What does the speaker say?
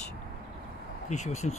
1800.